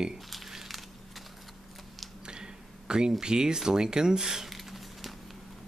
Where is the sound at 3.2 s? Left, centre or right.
Centre.